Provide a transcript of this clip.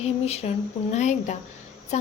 हे मिश्रण पुन्हा एकदा.